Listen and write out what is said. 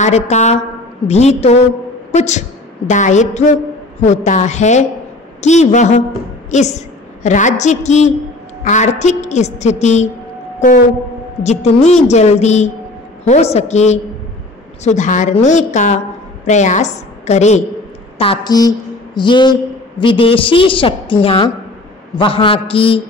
का भी तो कुछ दायित्व होता है कि वह इस राज्य की आर्थिक स्थिति को जितनी जल्दी हो सके सुधारने का प्रयास करे, ताकि ये विदेशी शक्तियाँ वहाँ की।